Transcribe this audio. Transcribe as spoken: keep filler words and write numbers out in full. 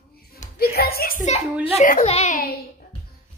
Because you said July. July.